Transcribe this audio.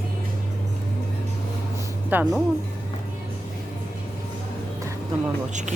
Данон. Так, до молочки.